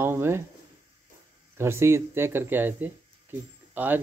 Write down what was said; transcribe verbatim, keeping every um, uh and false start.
गाँव में घर से ही तय करके आए थे कि आज।